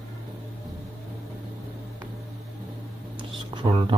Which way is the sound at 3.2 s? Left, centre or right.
Centre.